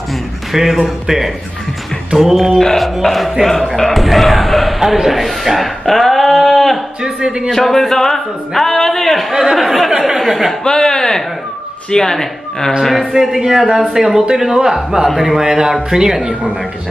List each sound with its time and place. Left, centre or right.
0.5 s speech: centre
7.0 s speech: centre
7.4 s speech: centre
9.3 s speech: centre
10.6 s speech: centre
13.1 s speech: centre